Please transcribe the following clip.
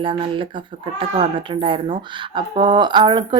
നല്ല കഫക്കെട്ടൊക്കെ വന്നിട്ടുണ്ടായിരുന്നു. അപ്പോൾ അവൾക്ക്.